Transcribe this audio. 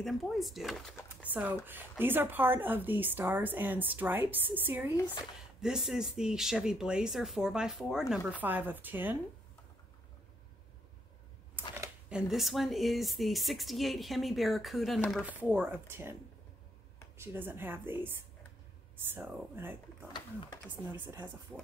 Than boys do. So these are part of the Stars and Stripes series. This is the Chevy Blazer 4x4, number 5 of 10. And this one is the 68 Hemi Barracuda, number 4 of 10. She doesn't have these. So, and I thought, oh, just notice it has a 4.